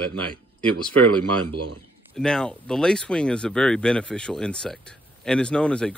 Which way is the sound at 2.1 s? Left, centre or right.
Centre.